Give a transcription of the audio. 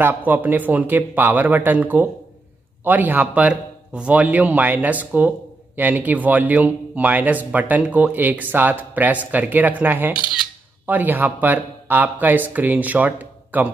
आपको अपने फ़ोन के पावर बटन को और यहाँ पर वॉल्यूम माइनस को यानी कि volume minus button को एक साथ प्रेस करके रखना है और यहाँ पर आपका स्क्रीनशॉट।